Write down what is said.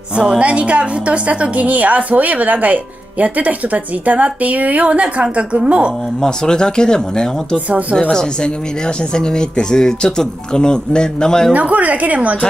そう、何かふとした時に、あ、そういえばなんかやってた人たちいたなっていうような感覚も。まあそれだけでもね、本当、そうそうそう、令和新選組、令和新選組って、ちょっとこのね、名前を残るだけでもちょっ